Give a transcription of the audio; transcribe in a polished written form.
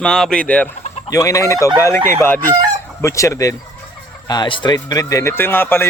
Mga breeder, yung inahin nito galing kay Buddy. Butcher din. Straight breed din. Ito yung nga pala.